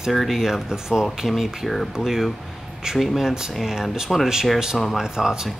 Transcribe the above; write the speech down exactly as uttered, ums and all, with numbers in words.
thirty of the full Chemi-Pure Blue treatments, and just wanted to share some of my thoughts and